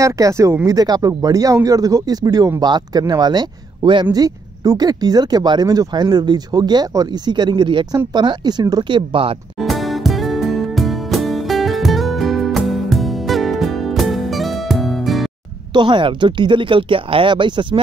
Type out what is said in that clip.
यार कैसे हो, उम्मीद है कि आप लोग बढ़िया होंगे। और देखो इस वीडियो में हम बात करने वाले हैं OMG 2 के टीजर के बारे में जो फाइनल रिलीज हो गया है और इसी करेंगे रिएक्शन पर हाँ इस इंट्रो के बाद। तो हाँ यार जो टीजर निकल के आया है भाई सच में।